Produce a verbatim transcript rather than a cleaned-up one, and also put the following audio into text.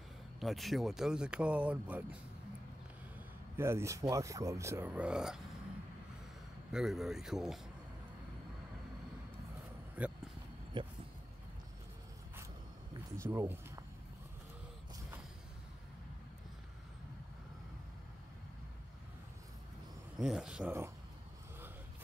Not sure what those are called, but yeah, these foxgloves are uh, very, very cool. Yep, yep. These little, yeah, so.